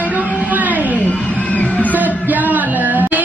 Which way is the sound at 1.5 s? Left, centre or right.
Left.